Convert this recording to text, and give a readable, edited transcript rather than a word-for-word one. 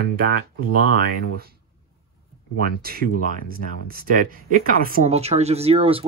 And that line with 1, 2 lines now instead. It got a formal charge of 0 as well.